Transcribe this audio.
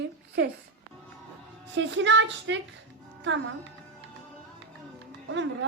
Ses. Sesini açtık. Tamam. Oğlum.